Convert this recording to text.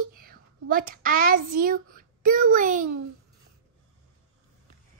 What are you doing?